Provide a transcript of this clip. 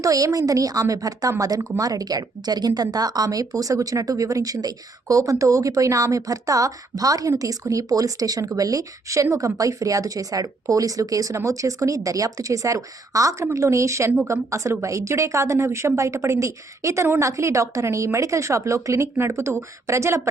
ఏమైందని ఆమె భర్త మదన్ కుమార్ అడిగాడు. జరిగిందంతా ఆమె పూసగుచ్చినట్టు వివరించింది. కోపంతో ఊగిపోయిన ఆమె భర్త భార్యను తీసుకుని పోలీస్ స్టేషన్కు వెళ్లి షణ్ముగంపై ఫిర్యాదు చేశాడు. పోలీసులు కేసు నమోదు చేసుకుని దర్యాప్తు చేశారు. ఆ క్రమంలోనే షణ్ముగం అసలు వైద్యుడే కాదన్న విషయం బయటపడింది. ఇతను నకిలీ డాక్టర్ అని మెడికల్ షాప్లో క్లినిక్ నడుపుతూ ప్రజల